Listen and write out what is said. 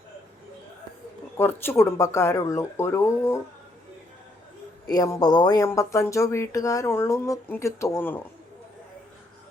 കുറച്ച് കുടുംബക്കാരുള്ളൂ. ഒരു 80ഓ 85ഓ വീട്ടുകാരുള്ളൂ എന്ന് എനിക്ക് തോന്നുന്നു.